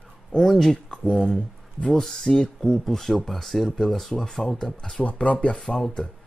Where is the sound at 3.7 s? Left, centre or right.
Centre.